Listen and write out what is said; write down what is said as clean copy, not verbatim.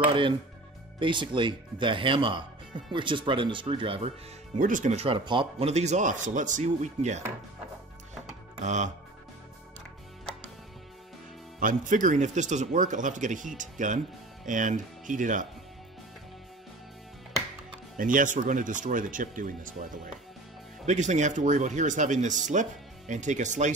Brought in basically the hammer. We're just brought in a screwdriver, and we're just going to try to pop one of these off. So let's see what we can get. I'm figuring if this doesn't work, I'll have to get a heat gun and heat it up. And yes, we're going to destroy the chip doing this, by the way. The biggest thing you have to worry about here is having this slip and take a slice.